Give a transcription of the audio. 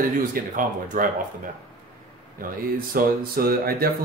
To do was get in a convoy and drive off the map. You know, so I definitely.